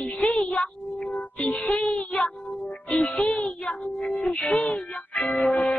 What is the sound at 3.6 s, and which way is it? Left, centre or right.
Child singing, left.